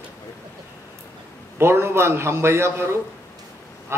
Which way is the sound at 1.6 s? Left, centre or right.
Right.